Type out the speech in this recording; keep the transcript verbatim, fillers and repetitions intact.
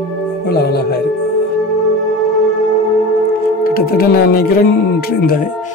அவ்வளோ அழகாக இருக்கு. கிட்டத்தட்ட நான் நினைக்கிறேன் இந்த.